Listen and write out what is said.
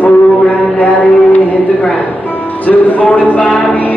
Old granddaddy hit the ground. Took 45 years.